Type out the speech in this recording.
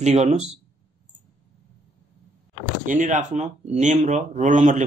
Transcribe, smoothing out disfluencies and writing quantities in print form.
Click गर्नुहोस्। यहाँनिर आफ्नो नेम र रोल नम्बर।